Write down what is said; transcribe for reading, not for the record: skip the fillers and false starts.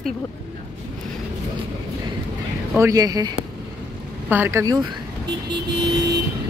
बहुत। और ये है बाहर का व्यू।